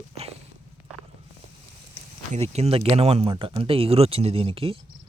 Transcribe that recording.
ఇది కింద గెనం అనమాట, అంటే ఎగురొచ్చింది దీనికి.